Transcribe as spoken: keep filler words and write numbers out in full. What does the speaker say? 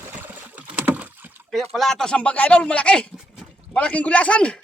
Kaya pala atas ang bangka, idol, malaki. Malaking gulyasan.